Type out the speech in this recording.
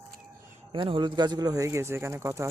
এখানে হলুদ গাছগুলো হয়ে গিয়েছে, এখানে কথা।